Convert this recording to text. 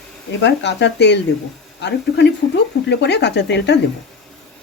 এবার কাঁচা তেল দেবো, আর একটুখানি ফুটুক, ফুটলে পরে কাঁচা তেলটা দেবো।